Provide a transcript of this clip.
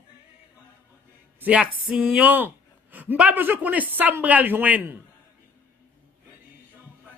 Se aksyon. M pa bezwen konnen sa m pral jwenn.